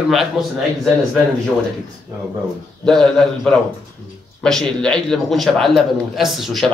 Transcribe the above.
معاك مثلا عجل زي الاسباني اللي جوه ده كده. آه، brown. ده ال brown. ماشي. العجل لما يكون شبعان لبن ومتاسس وشبعان.